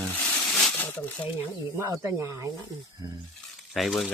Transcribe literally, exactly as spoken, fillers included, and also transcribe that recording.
บ่ต้องใส่หยังอีกมาเอาแต่หญ้าให้มัน ใส่เบิ่ง